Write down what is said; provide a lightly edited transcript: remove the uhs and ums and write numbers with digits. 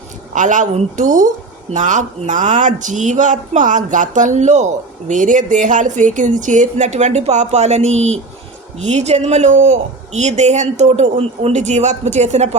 అలా ఉంటూ నా జీవాత్మ గతంలో వేరే దేహాలు స్వీకరించి చేసినటువంటి పాపాలని, ఈ జన్మలో ఈ దేహంతో ఉండి జీవాత్మ చేసిన.